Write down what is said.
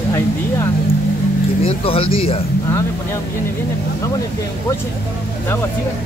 Al día. 500 al día. Ah, me ponían, viene, viene, pongámosle que un coche, le hago así.